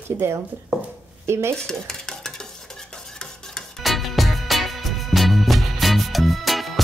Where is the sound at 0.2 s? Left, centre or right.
Right.